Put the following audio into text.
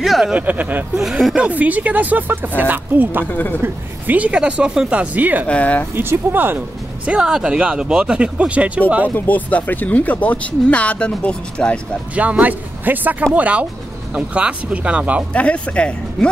Ligado? Não, finge que é da sua fantasia. Filha da puta. Finge que é da sua fantasia. É. E tipo, mano, sei lá, tá ligado? Bota ali a pochete e vai. Ou bota no bolso da frente, nunca bote nada no bolso de trás, cara. Jamais. Ressaca moral. É um clássico de carnaval. É. Não.